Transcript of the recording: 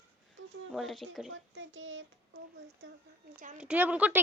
মোবাইলটা ঠিক করি। তুই এমন করতে।